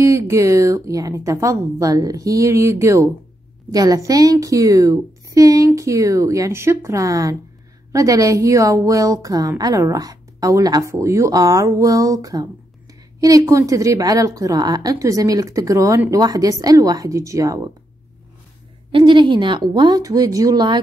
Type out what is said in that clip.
You go يعني تفضل. Here you go. قال thank you، thank you يعني شكرا. رد عليه you are welcome، على الرحب أو العفو، you are welcome. هنا يكون تدريب على القراءة، أنت وزميلك تقرون، واحد يسأل وواحد يجاوب. عندنا هنا what would you like.